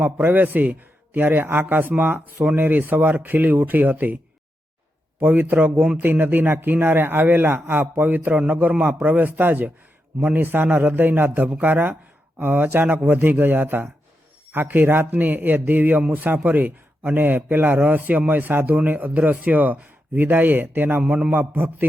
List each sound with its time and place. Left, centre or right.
0.0 s a man's voice: right
5.2 s a man's voice: right
21.0 s a man's voice: right
21.3 s a man's voice: right